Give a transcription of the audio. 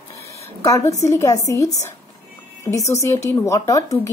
Carboxylic acids dissociate in water to